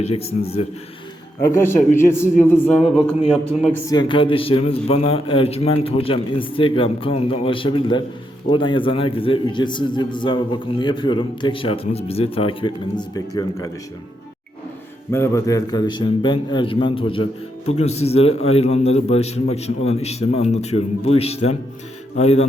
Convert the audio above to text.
Göreceksinizdir. Arkadaşlar, ücretsiz yıldızname bakımı yaptırmak isteyen kardeşlerimiz bana Ercüment Hocam Instagram kanalından ulaşabilirler. Oradan yazan herkese ücretsiz yıldızname bakımını yapıyorum. Tek şartımız bizi takip etmenizi bekliyorum kardeşlerim. Merhaba değerli kardeşlerim, ben Ercüment Hoca. Bugün sizlere ayrılanları barıştırmak için olan işlemi anlatıyorum. Bu işlem ayrılan